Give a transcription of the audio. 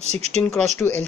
16 cross 2.